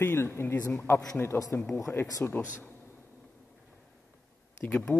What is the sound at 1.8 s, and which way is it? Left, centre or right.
Speech, left.